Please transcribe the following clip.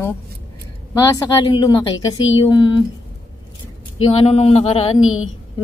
Baka sakaling lumaki kasi yung ano nung nakaraan eh.